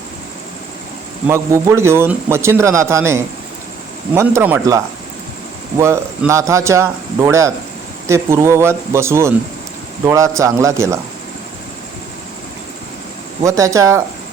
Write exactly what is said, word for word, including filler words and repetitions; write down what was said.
मग बुबुळ घेऊन मच्छिंद्रनाथाने मंत्र म्हटला व नाथाच्या डोळ्यात ते पूर्ववत बसवून डोळा चांगला केला व त्याच्या.